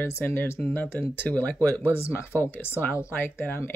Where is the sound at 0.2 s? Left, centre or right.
Left.